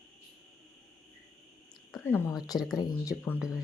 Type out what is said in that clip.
அப்புறம் நம்ம வச்சுருக்கிற இஞ்சி பூண்டு.